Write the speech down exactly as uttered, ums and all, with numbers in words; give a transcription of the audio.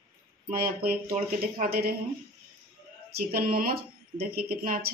मैं आपको एक तोड़ के दिखा दे रही हूँ चिकन मोमोज। देखिए कितना अच्छा।